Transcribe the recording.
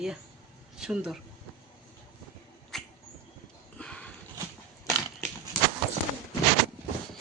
সুন্দর।